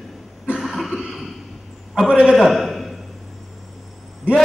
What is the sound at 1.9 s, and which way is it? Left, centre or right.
Speech, centre.